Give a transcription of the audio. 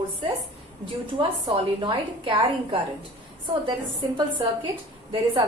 Forces due to a solenoid carrying current. So there is a simple circuit. There is a